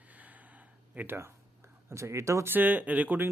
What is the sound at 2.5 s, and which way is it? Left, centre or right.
Speech, right.